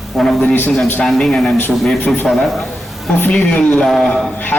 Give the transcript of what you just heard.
One of the reasons I'm standing, and I'm so grateful for that. Hopefully we will have.